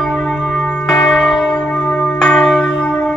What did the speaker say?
(no speech)